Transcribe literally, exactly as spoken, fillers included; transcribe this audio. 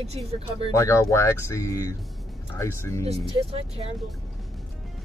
You've recovered. Like a waxy, icy. Just tastes like candle.